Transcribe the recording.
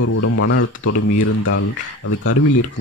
மன அழுத்தத்தோடும் இருந்தால் அது கருவில் இருக்கும்.